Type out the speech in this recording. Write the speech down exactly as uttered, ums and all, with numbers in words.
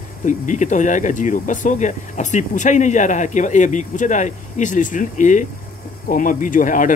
तो बी कितना हो जाएगा? जीरो। बस हो गया। अब सी पूछा ही नहीं जा रहा है, केवल ए बी पूछा जा रहा है, इसलिए student A comma B जो है आर्डर।